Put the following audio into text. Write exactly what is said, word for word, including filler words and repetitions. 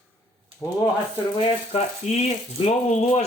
Волога серветка і знову ложка.